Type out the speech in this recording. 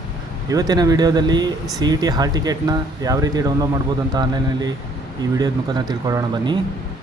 ಇವತ್ತಿನ ವಿಡಿಯೋದಲ್ಲಿ CET ಹಾಲ್ ಟಿಕೆಟ್ನ ಯಾವ ರೀತಿ ಡೌನ್ಲೋಡ್ ಮಾಡ್ಬೋದು ಅಂತ ಆನ್ಲೈನಲ್ಲಿ ಈ ವಿಡಿಯೋದ ಮುಖಾಂತರ ತಿಳ್ಕೊಳ್ಳೋಣ ಬನ್ನಿ.